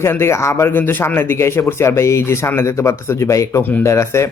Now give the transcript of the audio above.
এখান থেকে আবার কিন্তু সামনের দিকে এসে পড়ছি। আর ভাই এই যে সামনে দেখতে পাচ্ছ যে ভাই একটা হুন্ডার আছে।